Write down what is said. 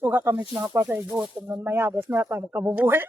Tuga kami sa mga patay gutom nun mayabas na pa magkabubuhi.